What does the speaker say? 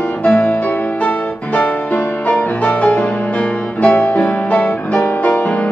(no speech)